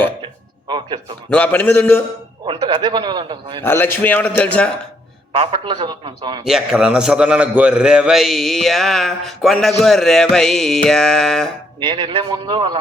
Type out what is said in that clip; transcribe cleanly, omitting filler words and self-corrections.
Okay స్వామి. నువ్వు ఆ పని మీద ఉండు. అదే పని మీద ఉంటాను స్వామి. ఆ లక్ష్మి ఏమంటో తెలుసా? బాపట్ల చదువుతున్నాను స్వామి. ఎక్కడన్నా చదవనన్న గొర్రెవయ్యా కొండ గొర్రెవయ్యా. నేను వెళ్ళే ముందు వాళ్ళ.